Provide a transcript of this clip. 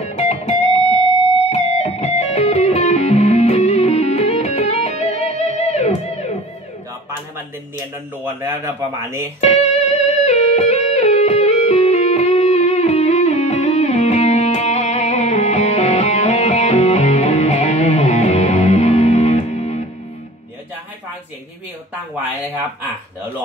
ก็ปั้นให้มันเนียนๆนวลๆแล้วประมาณนี้ เดี๋ยวจะให้ฟังเสียงที่พี่เขาตั้งไว้นะครับอ่ะเดี๋ยวลอง